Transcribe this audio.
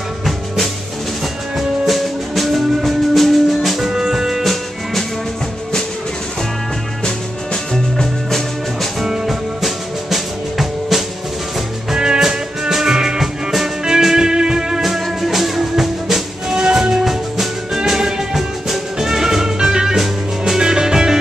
(no speech)